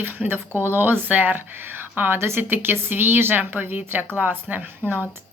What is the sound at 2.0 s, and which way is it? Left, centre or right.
Speech, right.